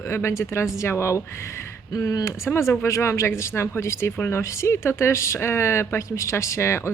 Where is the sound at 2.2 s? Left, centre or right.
Left.